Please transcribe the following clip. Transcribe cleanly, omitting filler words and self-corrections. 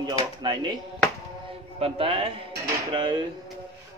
យកផ្នែកនេះ ប៉ុន្តែយើងត្រូវ